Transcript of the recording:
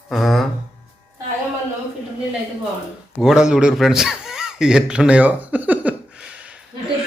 తాగమన్నాం, filter నీళ్ళు అయితే బాగుండు. గోడలు చూడరు ఫ్రెండ్స్ ఎట్లున్నాయో.